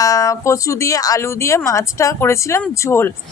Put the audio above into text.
কচু দিয়ে আলু দিয়ে মাছটা করেছিলাম ঝোল।